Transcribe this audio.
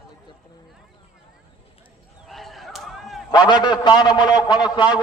మొదటి స్థానములో కొనసాగు.